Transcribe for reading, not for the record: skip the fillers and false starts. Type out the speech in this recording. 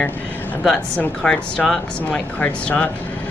I've got some cardstock, some white cardstock.